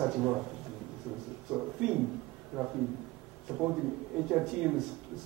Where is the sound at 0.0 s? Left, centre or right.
Centre.